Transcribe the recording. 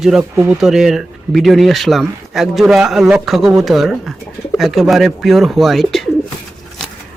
জোড়া কবুতরের ভিডিও নিয়ে আসলাম। এক জোড়া লক্ষা কবুতর, একেবারে পিওর হোয়াইট।